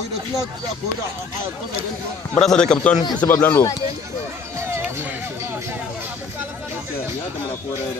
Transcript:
Brassard de capitaine, kisɛ bilan don.